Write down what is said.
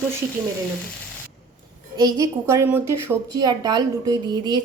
City মেরে নেব। এই যে কুকারের মধ্যে সবজি আর ডাল দুটোই দিয়ে।